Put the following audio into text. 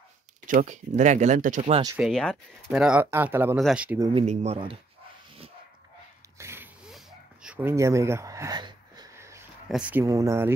Csak reggelente csak másfél jár, mert általában az estiből mindig marad. És akkor mindjárt még a Eszkimónál.